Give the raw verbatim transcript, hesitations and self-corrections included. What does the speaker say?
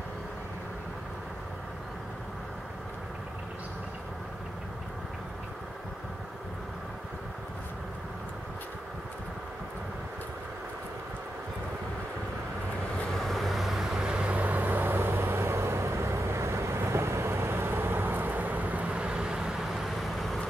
(no speech)